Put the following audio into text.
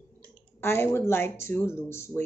I would like to lose weight.